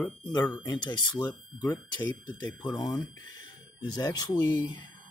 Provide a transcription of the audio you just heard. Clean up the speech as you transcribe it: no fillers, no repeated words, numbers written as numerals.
Or anti-slip grip tape that they put on is actually